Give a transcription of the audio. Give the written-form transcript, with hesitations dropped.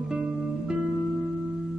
(no speech)